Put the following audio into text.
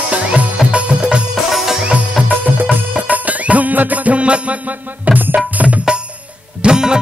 ठुमक ठुमक। ठुमक।